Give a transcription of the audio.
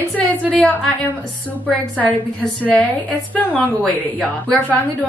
In today's video, I am super excited because today, it's been long awaited, y'all. We are finally doing